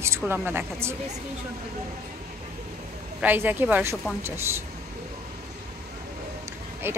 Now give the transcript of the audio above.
নেক্সটগুলো আমরা দেখাচ্ছি। প্রাইস একই 1250। এটা।